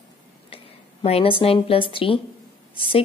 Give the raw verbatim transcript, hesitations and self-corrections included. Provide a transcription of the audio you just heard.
Minus nine plus three, six.